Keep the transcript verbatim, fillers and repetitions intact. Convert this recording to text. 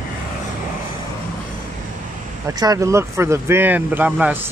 I tried to look for the V I N, but I'm not seeing.